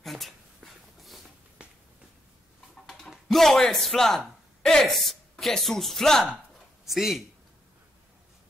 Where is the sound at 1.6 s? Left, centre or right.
Right.